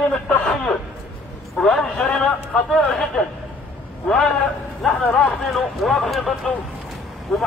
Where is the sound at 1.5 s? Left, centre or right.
Centre.